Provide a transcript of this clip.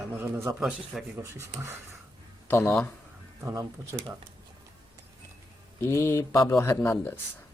Możemy zaprosić jakiegoś Hiszpana. Tono. To nam poczyta. I Pablo Hernandez.